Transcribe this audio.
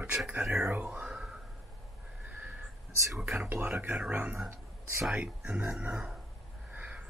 Check that arrow and see what kind of blood I got around the site, and then.